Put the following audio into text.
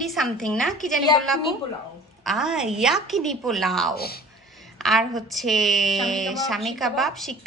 Something না কি জানি বললাম আপু? ইয়াকিনি পোলাও। আর হচ্ছে শামি কাবাব, শিক।